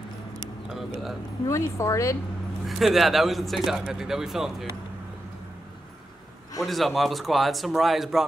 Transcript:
I remember that. Remember when he farted? Yeah, that was a TikTok, I think, that we filmed here. What is up, Marble Squad? So Mariah's brought